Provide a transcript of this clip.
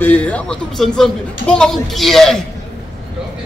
Awa tobisa Nzambe mbongo mokie.